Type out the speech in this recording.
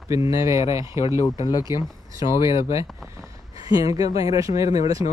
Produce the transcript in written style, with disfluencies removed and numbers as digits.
പിന്നെ വേറെ ഇവിടെ ലൂട്ടണിലൊക്കെയും സ്നോ പെയ്തപ്പോൾ ഞങ്ങൾക്ക് ഭയങ്കര വിഷമമായിരുന്നു. ഇവിടെ സ്നോ.